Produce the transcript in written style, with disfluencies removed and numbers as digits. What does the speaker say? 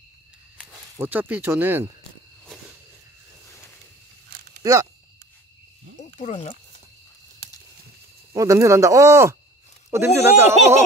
어차피 저는, 으아! 뿌렸나? 냄새 난다. 냄새 난다.